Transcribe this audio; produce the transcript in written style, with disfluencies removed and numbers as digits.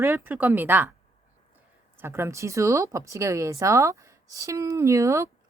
를 풀 겁니다. 자, 그럼 지수 법칙에 의해서 16.